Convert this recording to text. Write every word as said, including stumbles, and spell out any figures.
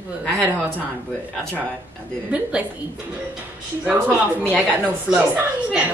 I had a hard time, but I tried. I did it. Really likes to eat. She's It was hard for me. I got no flow. She's not even.